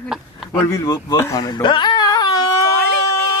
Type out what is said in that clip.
But we'll work on it. Calling me.